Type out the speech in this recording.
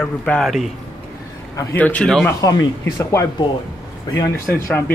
Everybody, I'm here chilling with my homie. He's a white boy, but he understands trying to be.